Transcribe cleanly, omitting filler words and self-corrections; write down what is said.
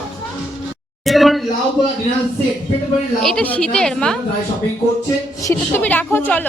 এটা শীতের মা, শপিং করছে। শীতের তুমি রাখো, চলো।